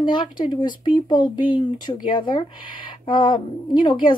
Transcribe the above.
Connected with people being together. You know,